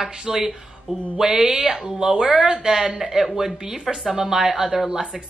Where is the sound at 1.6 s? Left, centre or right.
Centre.